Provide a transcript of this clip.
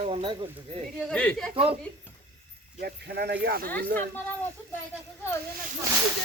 অন্যায় করলো রে। তোল। এক ফেনা নাকি আটো করলো। ওষুধ।